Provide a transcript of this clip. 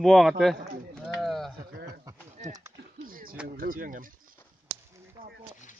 Muanga te.